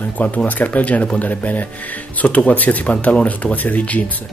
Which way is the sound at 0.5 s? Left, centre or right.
Left.